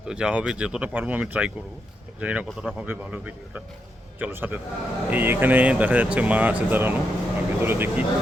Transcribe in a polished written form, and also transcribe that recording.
তো যা হবে, যতটা পারবো আমি ট্রাই করবো, জানি না কতটা হবে ভালো ভিডিওটা। চলো সাথে থাকো। এই এখানে দেখা যাচ্ছে মা আছে দাঁড়ানো, আর ভেতরে দেখি।